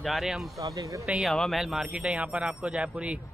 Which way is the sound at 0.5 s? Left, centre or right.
Right.